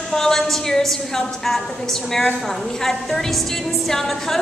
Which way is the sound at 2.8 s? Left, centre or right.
Centre.